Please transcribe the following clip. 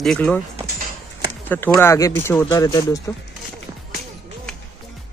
देख लो, तो थोड़ा आगे पीछे होता रहता है दोस्तों।